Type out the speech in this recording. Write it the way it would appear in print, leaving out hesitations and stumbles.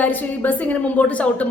വിചാരിച്ചു ഈ ബസ് ഇങ്ങനെ മുമ്പോട്ട് ചവിട്ടുമ്പോൾ.